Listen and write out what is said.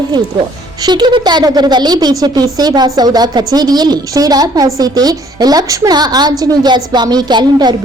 ಹೇಳಿದರು. ಶಿಡ್ಲಘಟ್ಟ ನಗರದಲ್ಲಿ ಬಿಜೆಪಿ ಸೇವಾ ಸೌಧ ಕಚೇರಿಯಲ್ಲಿ ಶ್ರೀರಾಮ, ಸೀತೆ, ಲಕ್ಷ್ಮಣ, ಆಂಜನೇಯ ಸ್ವಾಮಿ ಕ್ಯಾಲೆಂಡರ್.